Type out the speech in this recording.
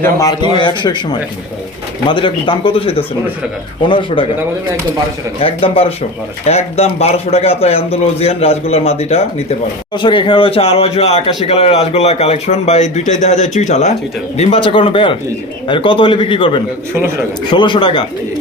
Marking 100 100 marking. মাদিটার দাম কত চাইতেছেন? 1500 টাকা। 1500 টাকা। দাম একদম 1200 টাকা। একদম 1200, একদম 1200 টাকা আপনার অ্যান্ডালুজিয়ান রাসগোল্লার মাদিটা নিতে পারবেন। দর্শক, এখানে রয়েছে আরো একজোড়া আকাশি কালারের রাসগোল্লা কালেকশন। বা এই দুইটাই দেখা যায় চুইঠালা। চুইঠাল। ডিম বাচ্চা করানো পেয়ার। আর কত হলে বিক্রি করবেন? 1600 টাকা। 1600 টাকা।